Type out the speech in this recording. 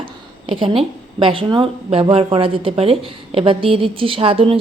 এখানে বেসনও ব্যবহার করা যেতে পারে। এবার দিয়ে দিচ্ছি স্বাদ অনুযায়ী।